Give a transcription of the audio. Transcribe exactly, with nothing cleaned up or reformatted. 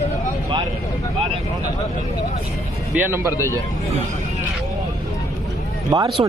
બે નંબર દેજે. બારસો.